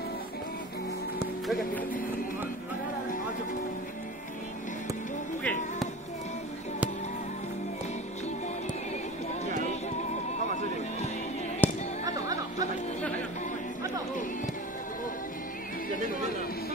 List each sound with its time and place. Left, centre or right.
1.5 s speech: centre
10.5 s music: left
11.6 s music: centre
12.0 s music: centre